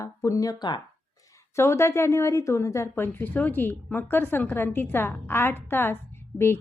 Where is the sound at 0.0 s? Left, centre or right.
Left.